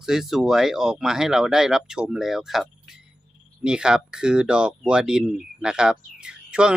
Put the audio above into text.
สวยๆออกมาให้เราได้รับชมแล้วครับ นี่ครับคือดอกบัวดินนะครับ ช่วง